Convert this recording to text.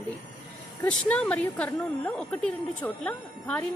కృష్ణా మరియు కర్నూలులో 1-2 చోట్ల భారీ.